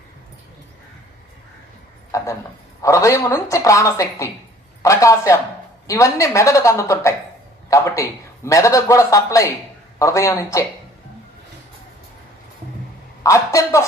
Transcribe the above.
అదన్న హృదయం నుంచి ప్రాణశక్తి, ప్రకాశం ఇవన్నీ మెదడుకు అందుతుంటాయి. కాబట్టి మెదడుకు కూడా సప్లై హృదయం నుంచే. అత్యంత.